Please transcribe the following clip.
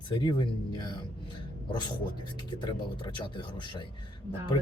Це рівень розходів, скільки треба витрачати грошей. Да,